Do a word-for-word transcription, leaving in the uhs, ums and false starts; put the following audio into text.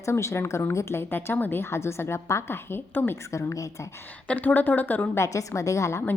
मिश्रण करून घेतलं आहे, त्याच्यामध्ये हा जो सगळा पाक आहे तो मिक्स करून घ्यायचा आहे. तर थोडं थोडं करून बॅचेसमध्ये घाला. म्हणजे.